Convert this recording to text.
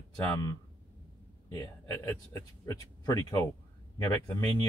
But yeah, it's pretty cool. You go back to the menu.